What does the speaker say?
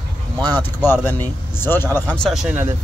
مايات كبار ذني الزوج على 25,000.